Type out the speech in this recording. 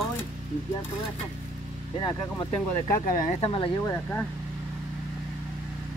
Hoy limpiar todo esto. Miren acá como tengo de caca, vean, esta me la llevo de acá.